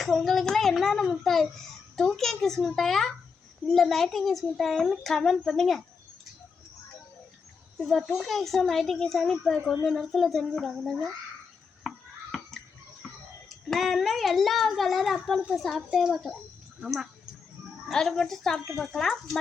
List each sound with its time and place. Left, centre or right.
0.0 s a child's voice: centre
7.9 s a child's voice: centre
11.8 s a sound: centre
13.7 s a child's voice: centre
16.1 s a child's voice: centre
16.8 s speech: centre
17.9 s a child's voice: centre